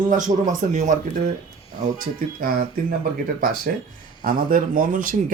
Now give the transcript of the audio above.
Khulna showroom আছে new মার্কেটে, হচ্ছে 3 নম্বর গেটের পাশে। আমাদের ময়মনসিংহ।